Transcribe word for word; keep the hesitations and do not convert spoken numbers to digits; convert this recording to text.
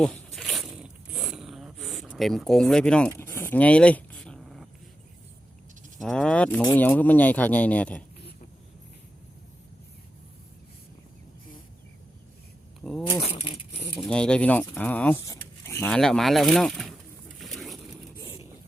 เต็มกรงเลยพี่น้องไงเลย อาดหนูอหยังคือมันใหญ่ขากใหญ่เนี่ยแท้ โอ้ ใหญ่เลยพี่น้องเอาเอา มาแล้วมาแล้วพี่น้อง